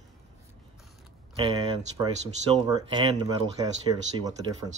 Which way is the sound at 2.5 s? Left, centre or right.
Centre.